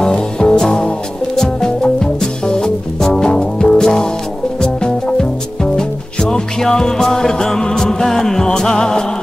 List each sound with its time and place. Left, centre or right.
0.0 s music: left